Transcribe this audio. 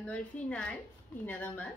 Al final y nada más.